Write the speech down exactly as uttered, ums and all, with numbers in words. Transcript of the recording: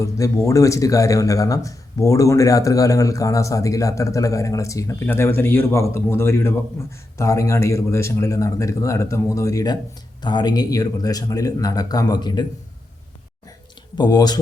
വെറുതെ ബോർഡ് വെച്ചിട്ട് കാര്യമില്ല, കാരണം ബോർഡ് കൊണ്ട് രാത്രികാലങ്ങളിൽ കാണാൻ സാധിക്കില്ല. അത്തരത്തിലുള്ള കാര്യങ്ങൾ ചെയ്യണം. പിന്നെ അതേപോലെ തന്നെ ഈ ഒരു ഭാഗത്ത് മൂന്ന് വരിയുടെ താറിങ്ങാണ് ഈ ഒരു പ്രദേശങ്ങളിൽ നടന്നിരിക്കുന്നത്. അടുത്ത മൂന്ന് വരിയുടെ താറിങ് ഈ ഒരു പ്രദേശങ്ങളിൽ നടക്കാൻ ബാക്കിയുണ്ട്. അപ്പോൾ വോസ്.